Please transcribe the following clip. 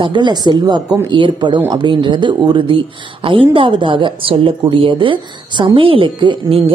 சகல செல்வாக்கும் ஏற்படும் அப்படின்றது உறுதி. ஐந்தாவதாக சொல்லக்கூடியது, சமையலுக்கு நீங்க